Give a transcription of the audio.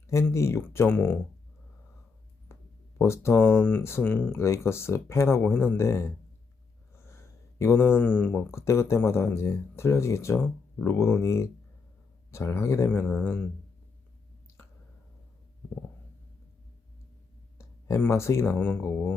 핸디 6.5, 보스턴 승, 레이커스 패라고 했는데 이거는 뭐 그때그때마다 이제 틀려지겠죠. 르브론이 잘 하게 되면은 뭐 햄마 승이 나오는 거고.